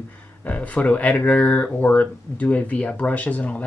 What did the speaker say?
photo editor or do it via brushes.